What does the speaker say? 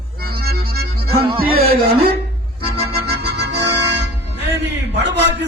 అంతే గాని నేను ఈ బడబాకి.